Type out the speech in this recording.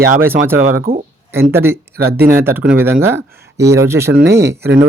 50 సంవత్సరాల వరకు ఎంతటి రద్దీని తట్టుకునే విధంగా ఈ రైల్వే స్టేషన్ని.